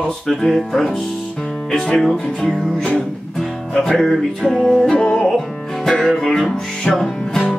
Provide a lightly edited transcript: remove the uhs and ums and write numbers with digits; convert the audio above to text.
What's the difference? It's still confusion, a fairy tale evolution.